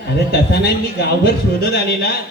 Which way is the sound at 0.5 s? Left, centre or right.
Left.